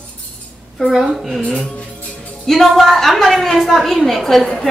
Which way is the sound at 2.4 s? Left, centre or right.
Centre.